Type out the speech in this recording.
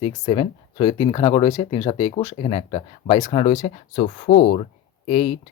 6 7, so তিনখানা করে রয়েছে, 3 7 21, এখানে একটা 22খানা রয়েছে। সো 4 8।